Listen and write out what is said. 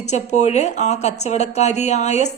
ചോദിച്ചപ്പോൾ ആ കച്ചവടക്കാരിയായ.